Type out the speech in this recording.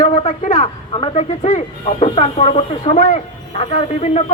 নীরবতা কিনা আমরা দেখেছি অভ্যুত্থান পরবর্তী সময়ে ঢাকার বিভিন্ন।